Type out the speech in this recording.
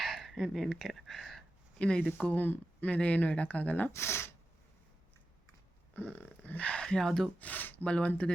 ಇನ್ನೇನು ಇನ್ನು ಇದಕ್ಕೂ ಮೇಲೆ ಏನು ಹೇಳೋಕ್ಕಾಗಲ್ಲ. ಯಾವುದು ಬಲವಂತದಿಂದ.